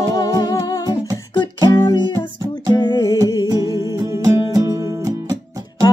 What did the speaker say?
Could carry us today.